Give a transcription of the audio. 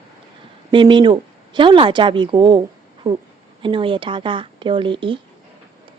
မင်းမင်းတို့ရောက်လာကြပြီကိုဟုအနော်ရထာကပြောလေ၏။